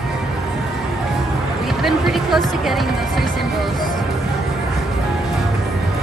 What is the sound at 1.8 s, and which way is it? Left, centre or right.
Speech, centre.